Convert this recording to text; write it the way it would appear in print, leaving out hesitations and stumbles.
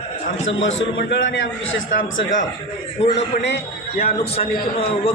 आमचं महसूल मंडळ आणि विशेषतः आमचं गाव पूर्णपणे या नुकसानीतून.